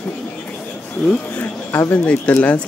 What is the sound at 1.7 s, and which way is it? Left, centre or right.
Speech, left.